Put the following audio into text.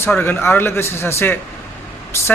सावरायगोन आरो लोगोसे सासे फिसाय।